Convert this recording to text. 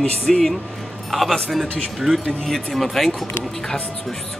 Nicht sehen. Aber es wäre natürlich blöd, wenn hier jetzt jemand reinguckt, um die Kasse zum Beispiel zu